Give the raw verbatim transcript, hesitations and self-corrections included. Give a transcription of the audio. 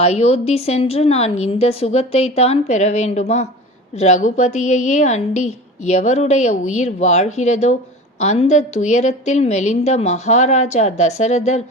அயோத்தி சென்று நான் இந்த சுகத்தைத்தான் பெற வேண்டுமா? ரகுபதியையே அண்டி எவருடைய உயிர் வாழ்கிறதோ அந்த துயரத்தில் மெலிந்த மகாராஜா தசரதர்.